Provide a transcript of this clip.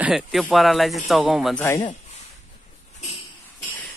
त्यो पराललाई चाहिँ चौगाउँ भन्छ होइन।